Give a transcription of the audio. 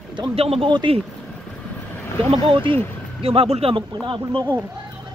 Hindi ako mag-OT. Hindi ako mag-OT. Hindi, umhabol ka. Pag nahabol mo ako.